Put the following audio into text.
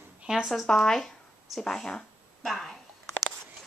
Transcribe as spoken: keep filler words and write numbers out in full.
Hannah says bye. Say bye, Hannah. Bye.